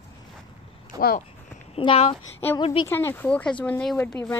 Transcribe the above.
Well, now it would be kind of cool because when they would be running.